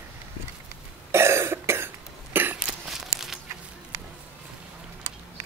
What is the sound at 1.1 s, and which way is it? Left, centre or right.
Cough, right.